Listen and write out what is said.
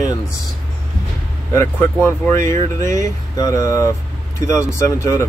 Got a quick one for you here today. Got a 2007 Toyota